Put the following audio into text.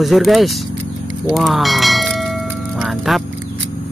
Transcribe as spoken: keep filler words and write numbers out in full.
Guys. Wow, mantap.